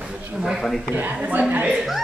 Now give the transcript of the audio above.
Is that funny to you?